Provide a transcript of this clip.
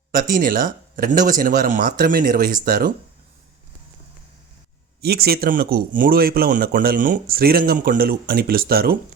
ప్రతి నెల రెండవ శనివారం మాత్రమే నిర్వహిస్తారు. ఈ క్షేత్రమునకు మూడు వైపులా ఉన్న కొండలను శ్రీరంగం కొండలు అని పిలుస్తారు.